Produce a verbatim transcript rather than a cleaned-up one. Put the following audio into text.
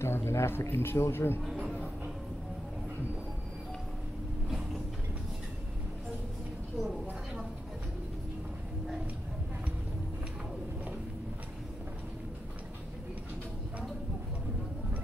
Starving African children.